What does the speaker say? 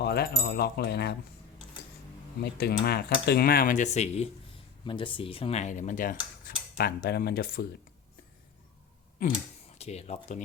อแล้วเราล็อกเลยนะครับ ไม่ตึงมาก ถ้าตึงมากมันจะสีข้างในเดี๋ยวมันจะ ปั่นไปแล้วมันจะฝืด โอเค ล็อกตัวนี้